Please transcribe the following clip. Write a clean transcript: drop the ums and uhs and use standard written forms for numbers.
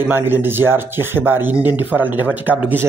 Maa ngi leen di ziar ci xibaar yi ñu leen di faral di defal ci kàddu gi.